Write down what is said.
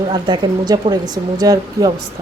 আর দেখেন মোজা পড়ে গেছে, মোজার কি অবস্থা।